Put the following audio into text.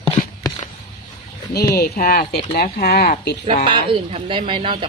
นี่ค่ะ เสร็จแล้วค่ะ ปิดฝา แล้วปลาอื่นทำได้ไหมนอกจาก